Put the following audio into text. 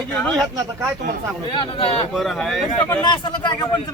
गेलो ह्यातनं आता काय तुम्हाला सांगू? बरोबर आहे.